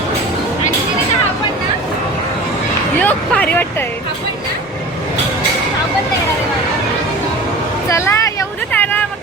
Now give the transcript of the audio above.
आणि तिने हा पण ना. योग भारी वाटतंय. हा पण ना, हा पण तयार आहे माझा. चला, येऊ दे त्यांना मग.